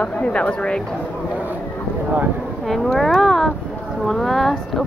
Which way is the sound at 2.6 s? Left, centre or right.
Centre.